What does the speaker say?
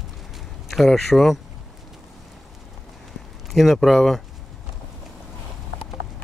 Хорошо. И направо.